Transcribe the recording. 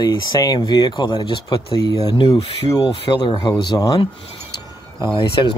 The same vehicle that I just put the new fuel filler hose on. He said his